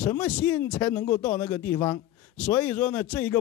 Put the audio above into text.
什么心才能够到那个地方？所以说呢，这一个。